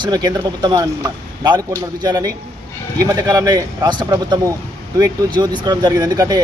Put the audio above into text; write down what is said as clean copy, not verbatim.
కేంద్ర ప్రభుత్వం 4 కోట్లు నడిపించాలని ఈ మధ్య కాలంలో రాష్ట్ర ప్రభుత్వము 282 జీవో తీసుకోవడం జరిగింది. ఎందుకంటే.